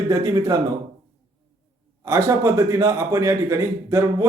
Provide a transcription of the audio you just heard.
विद्यार्थी मित्रांनो, अशा पद्धतीनं आपण या ठिकाणी दररोज.